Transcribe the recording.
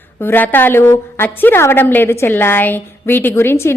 వ్రతాలు అచ్చి రావడం లేదు చెల్లాయ్. వీటి గురించి.